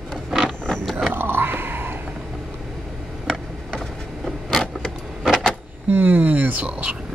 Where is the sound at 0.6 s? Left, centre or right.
Left.